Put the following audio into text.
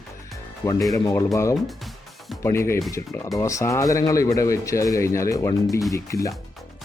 വണ്ടിയുടെ മുകൾ ഭാഗം പണി കഴിപ്പിച്ചിട്ടുണ്ട്. അഥവാ സാധനങ്ങൾ ഇവിടെ വെച്ചാൽ കഴിഞ്ഞാൽ വണ്ടി ഇരിക്കില്ല.